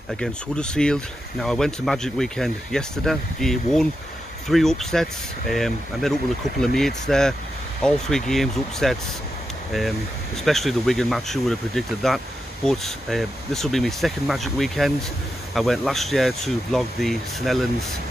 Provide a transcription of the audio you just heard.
Against Huddersfield. Now I went to Magic Weekend yesterday, day one, three upsets. I met up with a couple of mates there, all three games upsets, especially the Wigan match, who would have predicted that. But this will be my second Magic Weekend. I went last year to vlog the St Helens.